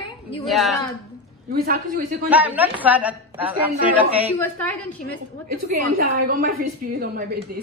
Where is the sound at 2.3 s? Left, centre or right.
Centre.